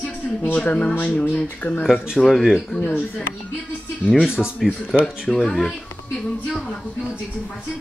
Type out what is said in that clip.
Вот она, манюнечка наша. Как человек. Нюся. Нюся спит как человек. Первым делом она купила детям ботинки.